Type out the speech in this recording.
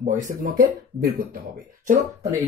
বয়সে তোমাকে বের করতে হবে। চলো তাহলে।